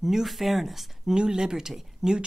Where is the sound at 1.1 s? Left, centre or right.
Centre.